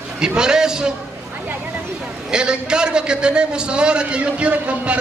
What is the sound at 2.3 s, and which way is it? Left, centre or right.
A man's voice, centre.